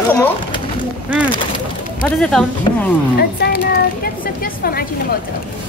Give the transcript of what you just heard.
Kom op. Wat is dit dan? Het zijn kipstukjes van Ajinomoto.